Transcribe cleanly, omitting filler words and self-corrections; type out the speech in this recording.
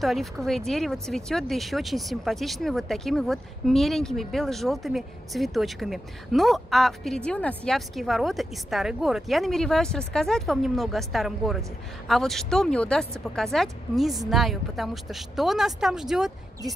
Оливковое дерево цветет, да еще очень симпатичными вот такими вот меленькими бело-желтыми цветочками. Ну, а впереди у нас Яффские ворота и старый город. Я намереваюсь рассказать вам немного о старом городе. А вот что мне удастся показать, не знаю, потому что что нас там ждет,